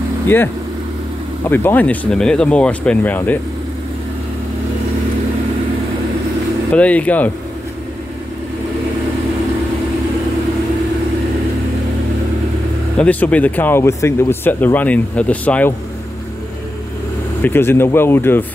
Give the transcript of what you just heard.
Yeah, I'll be buying this in a minute, the more I spend round it. But there you go. Now this will be the car I would think that would set the running at the sale, because in the world of